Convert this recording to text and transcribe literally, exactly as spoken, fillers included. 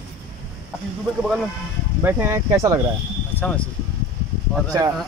आप यूट्यूबर के बगल में बैठे हैं, कैसा लग रहा है? अच्छा महसूस हो रहा है। और अच्छा।